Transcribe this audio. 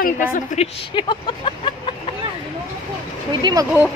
Ko sa presyo. Pwede mag.